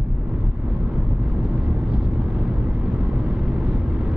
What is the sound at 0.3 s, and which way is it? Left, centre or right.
Vehicle, centre.